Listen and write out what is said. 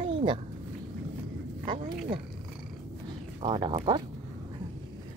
いいの。かわいいの。ゴロゴロ。